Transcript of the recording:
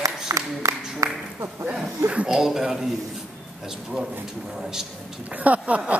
Absolutely true. All About Eve has brought me to where I stand today.